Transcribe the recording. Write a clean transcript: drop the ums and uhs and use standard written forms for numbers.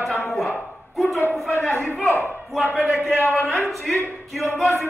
Tambua kuto kufanya hivyo kuwapelekea wananchi kiongozi.